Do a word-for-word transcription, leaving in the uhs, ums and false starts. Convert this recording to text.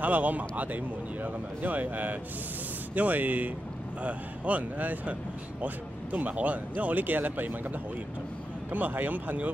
坦白講，麻麻地滿意啦今日，因為誒，因為誒、呃、可能咧，我都唔係可能，因為我呢幾日咧鼻敏感得好嚴重，咁啊係咁噴嗰。